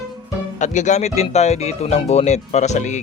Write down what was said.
At gagamit din tayo dito ng bonnet para sa liig.